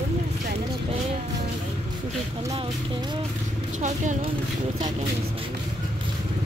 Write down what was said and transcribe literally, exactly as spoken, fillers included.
Bé thì phải là ok cho cái luôn, cứ sao cái này.